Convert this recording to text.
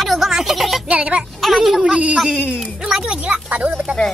Aduh, gua mati nih. Ini ada coba. Maju dong, lu maju gila. Tak dulu bentar.